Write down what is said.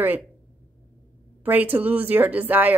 Pray to lose your desire.